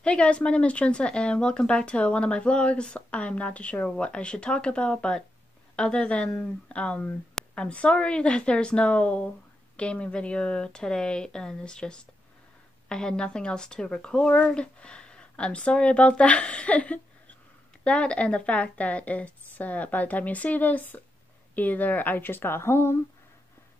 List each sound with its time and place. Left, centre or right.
0.0 s a woman's voice: centre; by 22.9 s left